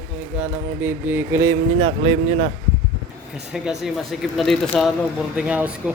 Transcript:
Itong higa ng baby, claim niyo na, claim niyo na. Kasi masikip na dito sa ano, boarding house ko.